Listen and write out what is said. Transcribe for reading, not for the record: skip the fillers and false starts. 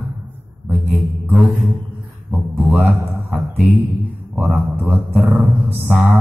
Menyinggung, membuat hati orang tua.